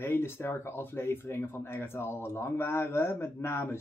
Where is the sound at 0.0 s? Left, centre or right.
Left.